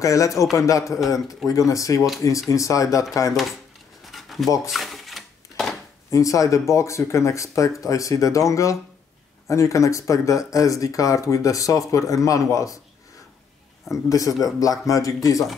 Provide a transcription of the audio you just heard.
Okay, let's open that and we're gonna see what is inside that kind of box. Inside the box you can expect, I see the dongle, and you can expect the SD card with the software and manuals. And this is the Blackmagic Design.